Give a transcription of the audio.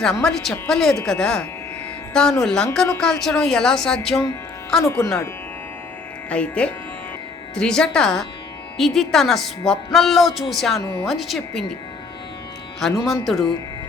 రమ్మని చెప్పలేదు కదా, తాను లంకను కాల్చడం ఎలా సాధ్యం అనుకున్నాడు. అయితే త్రిజట ఇది తన స్వప్నంలో చూశాను అని చెప్పింది. హనుమంతుడు